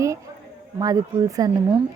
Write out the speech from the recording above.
మాది పులుసు అన్నము.